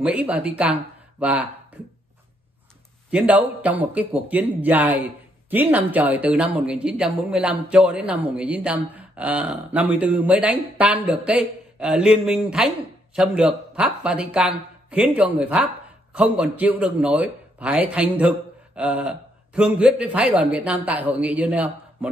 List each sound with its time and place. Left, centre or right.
0.0 s speech: centre
3.1 s speech: centre